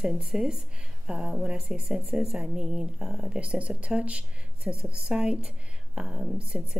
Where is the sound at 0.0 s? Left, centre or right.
Centre.